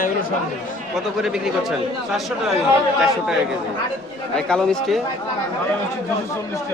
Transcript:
কত করে বিক্রি করছেন? 400 টাকা। 400 টাকা কেজি। আর কালো মিষ্টি? 240।